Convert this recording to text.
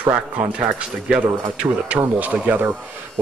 Track contacts together, two of the terminals together.